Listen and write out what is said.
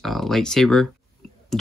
lightsaber.